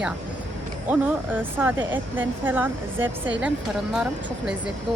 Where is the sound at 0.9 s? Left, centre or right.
Centre.